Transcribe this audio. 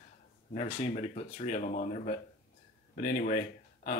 I've never seen anybody put three of them on there, but anyway,